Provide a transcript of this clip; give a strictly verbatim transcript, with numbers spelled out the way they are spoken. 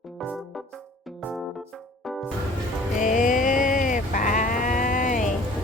เอ๊ไป